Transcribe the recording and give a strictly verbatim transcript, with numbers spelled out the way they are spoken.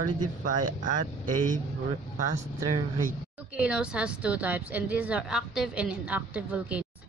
Solidify at a faster rate. Volcanoes has two types, and these are active and inactive volcanoes.